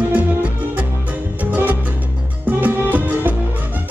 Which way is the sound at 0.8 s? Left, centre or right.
Right.